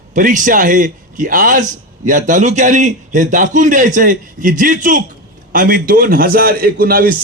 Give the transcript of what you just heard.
परीक्षा आहे की आज या तालुक्याने हे दाखवून द्यायचंय की जी चूक आम्ही 2019.